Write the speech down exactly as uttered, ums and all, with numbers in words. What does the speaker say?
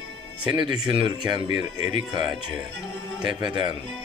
Seni düşünürken bir erik ağacı tepeden.